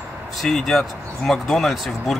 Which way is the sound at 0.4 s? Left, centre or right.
Centre.